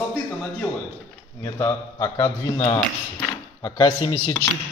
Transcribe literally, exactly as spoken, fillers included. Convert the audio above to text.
Ты-то наделали. Это А К двенадцать, А К семьдесят четыре.